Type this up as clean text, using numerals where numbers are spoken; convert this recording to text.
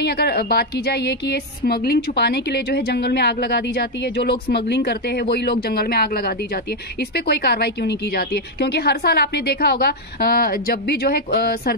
अगर बात की जाए ये कि ये स्मगलिंग छुपाने के लिए जो है जंगल में आग लगा दी जाती है, जो लोग स्मगलिंग करते हैं वही लोग जंगल में आग लगा दी जाती है, इस पे कोई कार्रवाई क्यों नहीं की जाती है? क्योंकि हर साल आपने देखा होगा जब भी जो है।